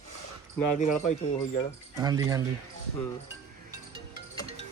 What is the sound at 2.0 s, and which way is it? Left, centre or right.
Speech, centre.